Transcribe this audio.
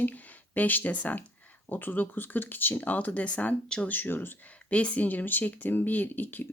5 desen, 39-40 için 6 desen çalışıyoruz. 5 zincirimi çektim. 1, 2,